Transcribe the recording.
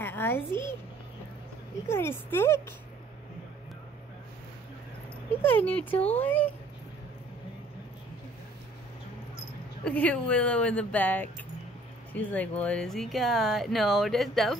Ozzy? You got a stick? You got a new toy? Look at Willow in the back. She's like, what has he got? No, that's not.